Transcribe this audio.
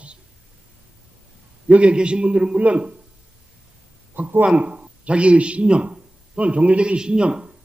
여기에 계신 분들은 물론 확고한 자기의 신념 또는 종교적인 신념,